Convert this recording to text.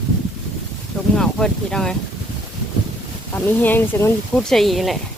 ชมเหงาเพิ่นพี่น้องเอ้ย ถ้ามีแห้งนี่สิเงินสิขุดใส่อีกแหละ